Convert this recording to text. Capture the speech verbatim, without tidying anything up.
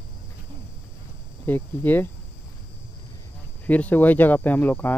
एक ये फिर से वही जगह पे हम लोग आए।